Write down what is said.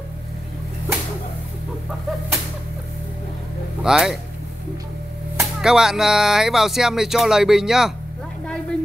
Đấy. Các bạn hãy vào xem để cho lời bình nhá.